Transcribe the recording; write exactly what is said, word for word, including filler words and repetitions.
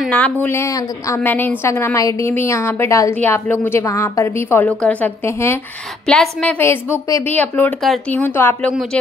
ना भूलें। मैंने इंस्टाग्राम आईडी भी यहाँ पे डाल दिया, आप लोग मुझे वहाँ पर भी फॉलो कर सकते हैं। प्लस मैं फेसबुक पे भी अपलोड करती हूँ, तो आप लोग मुझे।